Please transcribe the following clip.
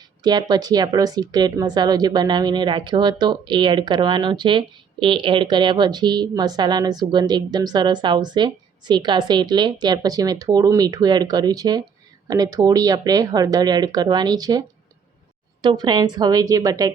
ત્યાર પછી આપણો સિક્રેટ મસાલો જે બનાવીને રાખ્યો હતો એ એડ કરવાનો છે. એ એડ કર્યા પછી મસાલાનો સુગંધ એકદમ સરસ આવશે, શેકાશે એટલે. ત્યાર પછી મેં થોડું મીઠું એડ કર્યું છે અને થોડી આપણે હળદર એડ કરવાની છે. તો ફ્રેન્ડ્સ, હવે જે બટાકા